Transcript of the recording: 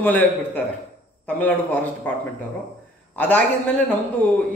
ಮುದುಮಲೈಗೆ ಬಿಡ್ತಾರೆ Tamil Nadu forest department ಅವರು. ಅದಾಗಿದ ಮೇಲೆ ನಮ್ಮದು.